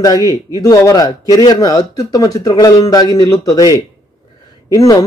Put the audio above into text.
ಇದು ಅವರ ಕೆರಿಯರ್ನ ಅತ್ಯುತ್ತಮ ಚಿತ್ರಗಳಲ್ಲೊಂದಾಗಿ ನಿಲ್ಲುತ್ತದೆ. ಇನ್ನು.